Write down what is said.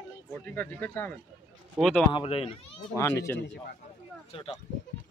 Boating का ticket कहाँ मिलता है? वो तो वहाँ पर जाइए ना, वहाँ नीचे नीचे। चलो।